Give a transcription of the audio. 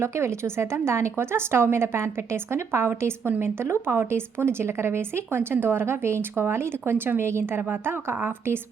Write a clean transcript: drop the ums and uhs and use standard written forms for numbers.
వెళ్ళి చూసేద్దాం. దానికోసం స్టవ్ మీద ప్యాన్ పెట్టేసుకొని పావు టీ స్పూన్ మెంతులు, పావు టీ స్పూన్ జీలకర్ర వేసి కొంచెం దోరగా వేయించుకోవాలి. ఇది కొంచెం వేగిన తర్వాత ఒక హాఫ్ టీ